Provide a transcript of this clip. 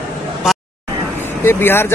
ये बिहार।